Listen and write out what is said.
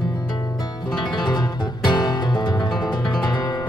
(no speech)